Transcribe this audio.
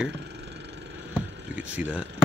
You can see that.